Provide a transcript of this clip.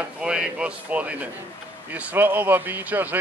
Tvojih, Gospodine, i sva ova bića.